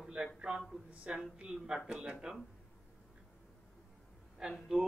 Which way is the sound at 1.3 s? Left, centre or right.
Centre.